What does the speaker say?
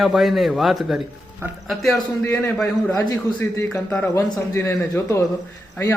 ભાઈને વાત કરી. અત્યાર સુધી એને ભાઈ હું રાજી ખુશીથી કંતારા 1 સમજીને એને જોતો હતો. અહીંયા.